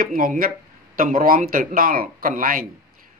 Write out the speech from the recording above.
ងងឹតទម្រាំទៅដល់កន្លែង។